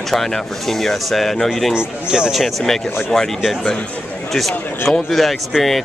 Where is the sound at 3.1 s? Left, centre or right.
Centre.